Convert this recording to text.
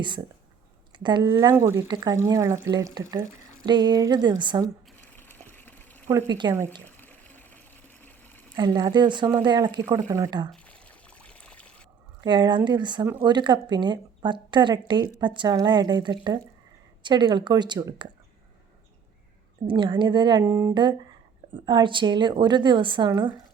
ഇതെല്ലാം കൂടിയിട്ട് കഞ്ഞി വെള്ളത്തിലിട്ടിട്ട് ഒരു 7 ദിവസം പുളിപ്പിക്കാൻ വയ്ക്കുക. എല്ലാ ദിവസവും അത് ഇളക്കി കൊടുക്കണം കേട്ടോ. 7-ാം ദിവസം ഒരു കപ്പിന് 10 ഇരട്ടി പച്ചവെള്ളം ആഡ് ചെയ്തിട്ട് ചെടികൾക്ക് ഒഴിച്ചു കൊടുക്കുക. ഞാനിത് 2 ആഴ്ചയിൽ ഒരു ദിവസമാണ്.